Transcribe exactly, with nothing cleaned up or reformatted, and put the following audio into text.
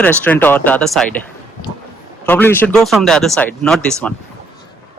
Restaurant or the other side. Probably we should go from the other side, not this one.